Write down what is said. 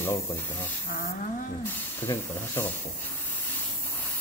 올라올 거니까. 아. 그 생각까지 하셔갖고.